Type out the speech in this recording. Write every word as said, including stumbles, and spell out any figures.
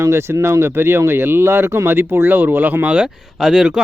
சின்னவங்க, பெரியவங்க எல்லாருக்கும் மதிப்பு உள்ள ஒரு உலகமாக அது இருக்கும்.